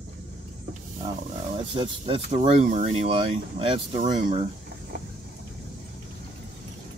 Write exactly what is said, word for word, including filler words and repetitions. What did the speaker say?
I don't know. That's, that's, that's the rumor anyway. That's the rumor.